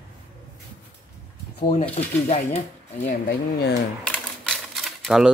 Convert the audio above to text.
Phôi này cực kỳ dày nhé, anh em đánh cá lớn.